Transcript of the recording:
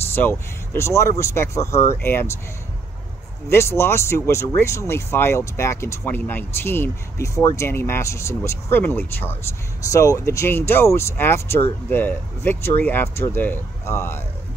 So there's a lot of respect for her, and this lawsuit was originally filed back in 2019 before Danny Masterson was criminally charged. So the Jane Does, after the victory, after the